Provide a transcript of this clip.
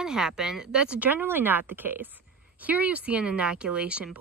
Happen, that's generally not the case. Here you see an inoculation.